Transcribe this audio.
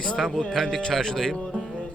İstanbul Pendik Çarşı'dayım.